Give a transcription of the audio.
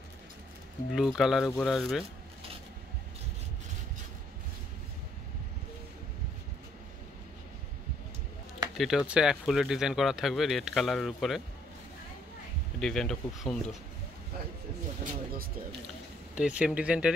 Blue colour উপরে আসবে। এটা হচ্ছে এক ফুলের ডিজাইন করা থাকবে রেড কালারের উপরে, ডিজাইনটা খুব সুন্দর। তো এই সেম ডিজাইনটারই।